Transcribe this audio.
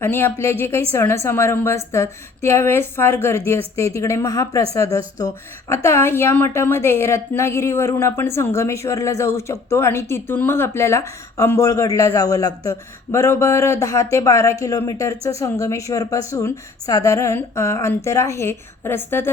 आणि आपले जे काही सण समारंभ असतात त्यावेळेस फार गर्दी असते, तिकडे महाप्रसाद असतो. आता या मठामध्ये रत्नागिरीवरून आपण संगमेश्वरला जाऊ शकतो आणि तिथून मग आपल्याला आंबोळगडला जावं लागतं. बरोबर 10 ते 12 किलोमीटरचं संगमेश्वरपासून साधारण अंतर आहे. रस्ता.